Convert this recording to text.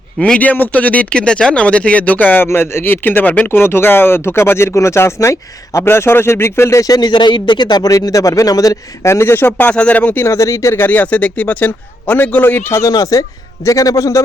Media মুক্ত যদি ইট কিনতে চান আমাদের থেকে ইট কিনতে পারবেন, কোনো ধোকাবাজির কোনো চান্স নাই। আপনারা সরাসরি ব্রিকফিল্ডে এসে নিজেরা ইট দেখে তারপরে ইট নিতে পারবেন। আমাদের নিজস্ব 5000 এবং 3000 ইটের গাড়ি আছে, দেখতেই পাচ্ছেন অনেকগুলো ইট সাজানো আছে, যেখানে পছন্দ হবে।